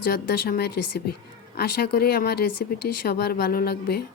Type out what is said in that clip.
জর্দা সেমাইয়ের রেসিপি। আশা করি আমার রেসিপিটি সবার ভালো লাগবে।